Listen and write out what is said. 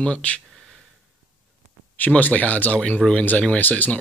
Much. She mostly hides out in ruins anyway, so it's not